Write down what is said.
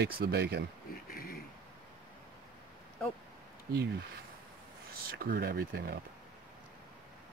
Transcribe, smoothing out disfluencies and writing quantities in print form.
Makes the bacon. Oh. You screwed everything up.